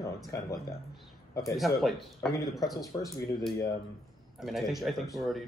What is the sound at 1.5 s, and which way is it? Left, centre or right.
A man's voice, centre.